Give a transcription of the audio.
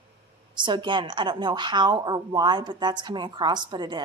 So again, I don't know how or why, but that's coming across, but it